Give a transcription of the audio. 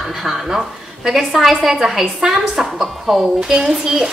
行咯。佢嘅 size 咧就係36號，勁似。